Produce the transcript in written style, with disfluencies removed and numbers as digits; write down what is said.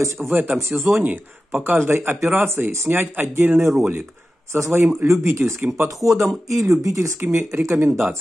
В этом сезоне по каждой операции снять отдельный ролик со своим любительским подходом и любительскими рекомендациями.